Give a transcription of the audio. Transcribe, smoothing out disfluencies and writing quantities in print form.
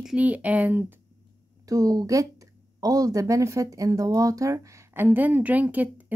And to get all the benefit in the water and then drink it.